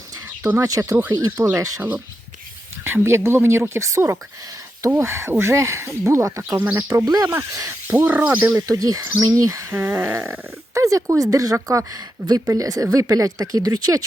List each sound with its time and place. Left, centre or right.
0.4 s speech: right
0.7 s speech: right
2.8 s speech: right
7.3 s speech: right
7.9 s a sound: right
8.5 s speech: right
9.0 s speech: right
10.2 s a sound: right
11.2 s speech: right
11.9 s speech: right